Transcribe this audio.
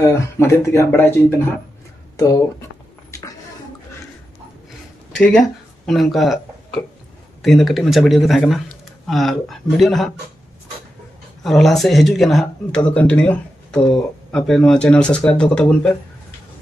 ᱢᱟᱫᱽᱫᱷᱚᱢ ᱛᱮᱜᱮ ᱦᱟᱸᱜ ᱵᱟᱲᱟᱭ ᱦᱚᱪᱚᱧ ᱯᱮ ᱱᱟᱦᱟᱜ᱾ ᱛᱚ ᱴᱷᱤᱠ ᱜᱮᱭᱟ, ᱚᱱᱮ ᱚᱱᱠᱟ ᱛᱮᱦᱮᱧ ᱫᱚ ᱠᱟᱹᱴᱤᱡ ᱢᱟᱪᱷᱟ ᱵᱷᱤᱰᱤᱭᱳ ᱜᱮ ᱛᱟᱦᱮᱸ ᱠᱟᱱᱟ᱾ ᱟᱨ ᱵᱷᱤᱰᱤᱭᱳ ᱱᱟᱦᱟᱜ ᱟᱨᱦᱚᱸ ᱞᱟᱦᱟ ᱥᱮᱫ ᱦᱤᱡᱩᱜ ᱜᱮᱭᱟ ᱱᱟᱦᱟᱜ, ᱱᱤᱛᱚᱜ ᱫᱚ ᱠᱚᱱᱴᱤᱱᱤᱭᱩ᱾ ᱛᱚ ᱟᱯᱮ ᱱᱚᱣᱟ ᱪᱮᱱᱮᱞ ᱥᱟᱵᱥᱠᱨᱟᱭᱤᱵ ᱫᱚᱦᱚ ᱠᱟᱛᱟᱵᱚᱱ ᱯᱮ᱾